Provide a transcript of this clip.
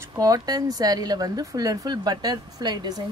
Cotton சாரியில் வந்து full and full butterfly design.